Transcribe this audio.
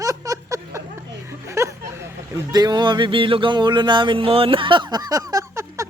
Hindi mo mabibilog ang ulo namin, Mon.